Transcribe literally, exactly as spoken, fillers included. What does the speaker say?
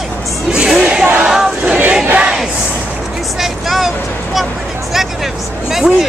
We say no to the big banks. We say no to corporate executives. We